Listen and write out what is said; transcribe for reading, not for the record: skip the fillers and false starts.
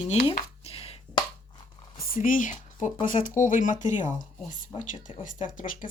Свій посадковий матеріал. Ось, бачите, ось так трошки.